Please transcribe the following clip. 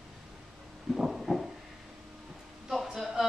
Dr.